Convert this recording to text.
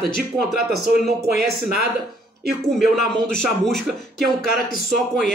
De contratação ele não conhece nada e comeu na mão do Chamusca, que é um cara que só conhece.